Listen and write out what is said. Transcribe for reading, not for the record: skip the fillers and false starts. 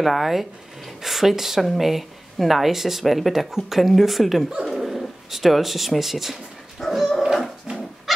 Lege frit sådan med Nices hvalpe, der kunne kan nøffle dem størrelsesmæssigt.